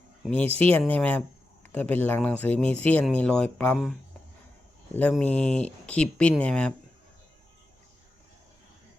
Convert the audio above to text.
มีเสี้ยนใช่ไหมครับถ้าเป็นหลังหนังสือมีเสี้ยนมีรอยปั๊ม แล้วมีขีบปิ้นใช่ไหมครับ